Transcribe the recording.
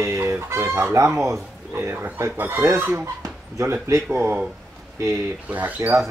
Pues hablamos respecto al precio. Yo le explico que pues a qué edad.